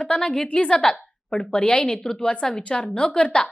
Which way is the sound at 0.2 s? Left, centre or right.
Centre.